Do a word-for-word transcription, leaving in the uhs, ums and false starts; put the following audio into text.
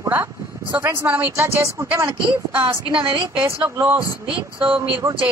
కూడా. So friends, మనం ఇట్లా చేసుకుంటే మనకి స్కిన్ అనేది ఫేస్ లో గ్లో వస్తుంది. సో మీరు కూడా.